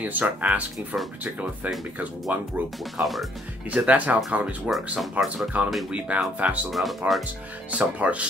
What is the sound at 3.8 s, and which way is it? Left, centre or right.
Speech, right.